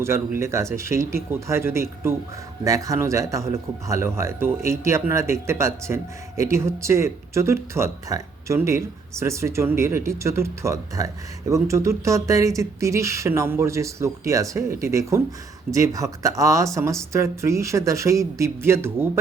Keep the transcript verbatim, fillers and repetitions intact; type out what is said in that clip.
পূজার উল্লেখ আছে, সেইটি কোথায় যদি একটু দেখানো যায় তাহলে খুব ভালো হয়। তো এইটি আপনারা দেখতে পাচ্ছেন, এটি হচ্ছে চতুর্থ অধ্যায় চণ্ডীর, শ্রী শ্রী চণ্ডীর এটি চতুর্থ অধ্যায়। এবং চতুর্থ অধ্যায়ের এই যে তিরিশ নম্বর যে শ্লোকটি আছে এটি দেখুন, যে ভক্ত আ সমস্ত ত্রিশ দশৈ দিব্য ধূপ।